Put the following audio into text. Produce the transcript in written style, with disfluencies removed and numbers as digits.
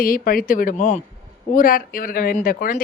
பழித்து விடுமோ? ஊரார் இவர்கள் இந்த குழந்தை.